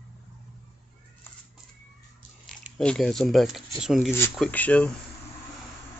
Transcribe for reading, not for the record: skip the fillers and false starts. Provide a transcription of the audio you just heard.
Hey guys, I'm back. Just want to give you a quick show.